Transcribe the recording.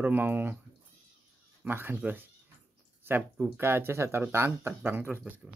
Mau makan bos. Saya buka aja, saya taruh tangan, terbang terus bosku.